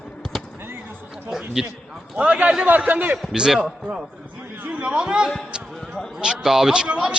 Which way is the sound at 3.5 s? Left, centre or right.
Centre.